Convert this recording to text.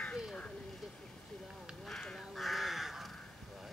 Big, and then the distance is too long. One for long, one end. Right.